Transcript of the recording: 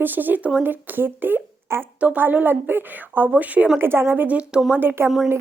এসেছি, তোমাদের খেতে এত ভালো লাগবে। অবশ্যই আমাকে জানাবে যে তোমাদের কেমন।